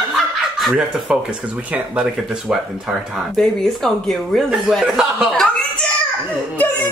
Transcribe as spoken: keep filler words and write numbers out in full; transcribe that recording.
We have to focus because we can't let it get this wet the entire time. Baby, it's gonna get really wet. No. Don't you dare! Don't you